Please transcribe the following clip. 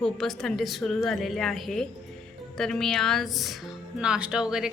खूपच थंडी सुरू झालेली आहे. तर मी आज नाश्ता वगैरे.